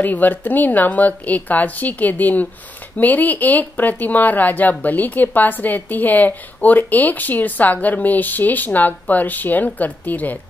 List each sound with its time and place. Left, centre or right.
0.0 s speech: left